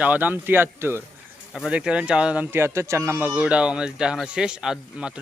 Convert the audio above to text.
চাওয়া দাম 73। আপনারা দেখতে পারেন চাওয়া দাম 73। 4 নম্বর গরুটাও আমাদের দেখানো শেষ, আর মাত্র।